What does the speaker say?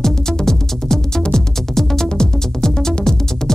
(no speech)